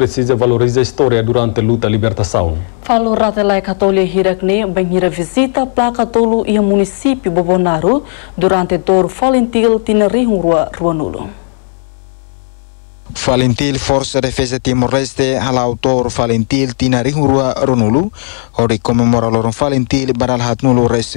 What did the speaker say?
Presiza valoriza istória durante luta libertasaun. Falur Rate Laek hato'o lia hirak ne'e bainhira vizita plaka tolu iha munisípiu Bobonaro durante Tour FALINTIL tinan 2020. FALINTIL Forsa Defeza Timor-Leste hala'o Tour FALINTIL tinan 2020, hodi komemora loron FALINTIL ba dala 40.